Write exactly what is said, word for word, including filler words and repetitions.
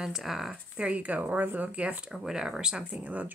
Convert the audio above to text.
uh, there you go, or a little gift or whatever, something, a little.